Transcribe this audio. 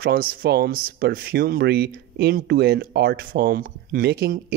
transforms perfumery into an art form, making